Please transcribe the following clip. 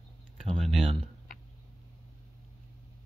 Coming in.